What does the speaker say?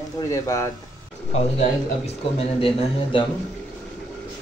थोड़ी देर बाद। और गाइस अब इसको मैंने देना है दम।